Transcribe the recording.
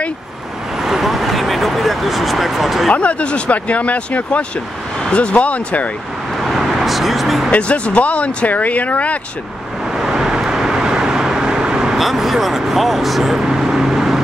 Hey man, don't be that disrespectful. I'll tell you. I'm not disrespecting you, I'm asking you a question. Is this voluntary? Excuse me? Is this voluntary interaction? I'm here on a call, sir.